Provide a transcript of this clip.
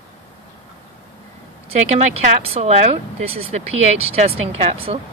Taking my capsule out. This is the pH testing capsule.